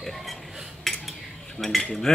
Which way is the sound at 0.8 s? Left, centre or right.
Centre.